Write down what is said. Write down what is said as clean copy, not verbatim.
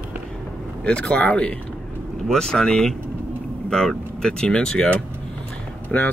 It's cloudy. It was sunny about 15 minutes ago, but now